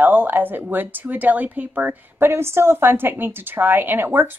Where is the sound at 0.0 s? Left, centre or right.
Right.